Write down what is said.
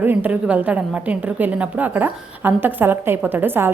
ఇంటర్వ్యూకి వెళ్తాడనమాట. ఇంటర్వ్యూకి వెళ్ళినప్పుడు అక్కడ అంతకు సెలెక్ట్ అయిపోతాడు.